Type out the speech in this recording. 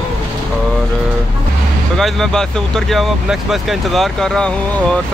और तो गाइस मैं बस से उतर गया हूँ, अब नेक्स्ट बस का इंतज़ार कर रहा हूँ। और।